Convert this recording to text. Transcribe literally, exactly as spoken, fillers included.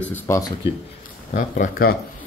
Esse espaço aqui, tá? Para cá.